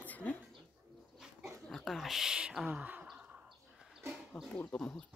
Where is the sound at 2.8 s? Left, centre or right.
Centre.